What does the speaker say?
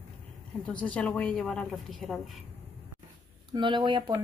Entonces ya lo voy a llevar al refrigerador. No le voy a poner.